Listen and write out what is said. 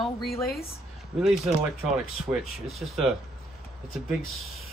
Relays? Relay's an electronic switch. It's just it's a big